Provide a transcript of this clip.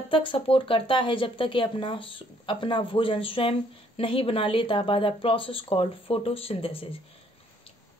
तक सपोर्ट करता है जब तक ये अपना भोजन स्वयं नहीं बना लेता by the process called photosynthesis.